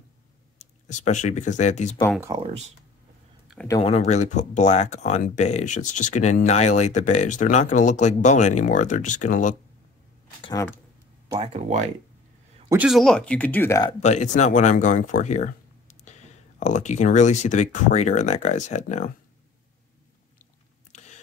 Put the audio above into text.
Especially because they have these bone colors. I don't want to really put black on beige. It's just going to annihilate the beige. They're not going to look like bone anymore. They're just going to look kind of black and white, which is a look. You could do that, but it's not what I'm going for here. Oh, look, you can really see the big crater in that guy's head now.